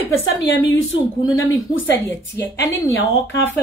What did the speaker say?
Mepɛ sɛ mea me use nku no na mehu sɛdeɛ teɛ ɛne nea ɔka afa.